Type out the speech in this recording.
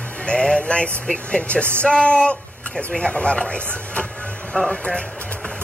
A nice big pinch of salt because we have a lot of rice. Oh, okay.